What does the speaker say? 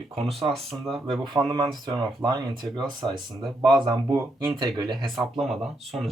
Konusu aslında ve bu Fundamental Theorem of Line Integral sayesinde bazen bu integrali hesaplamadan sonucu